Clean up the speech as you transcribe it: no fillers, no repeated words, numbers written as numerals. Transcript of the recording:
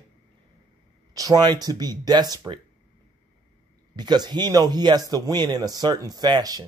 Trying to be desperate because he know he has to win in a certain fashion.